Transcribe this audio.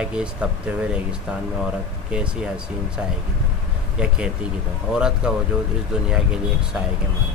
कि इस तपते हुए रेगिस्तान में औरत कैसी हसीन साये की तरह या खेती की तरह। औरत का वजूद इस दुनिया के लिए एक साये के मानिंद।